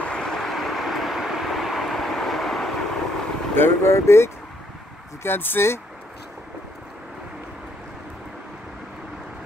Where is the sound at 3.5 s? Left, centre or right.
Left.